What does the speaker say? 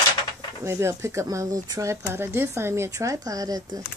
Maybe I'll pick up my little tripod. I did find me a tripod at the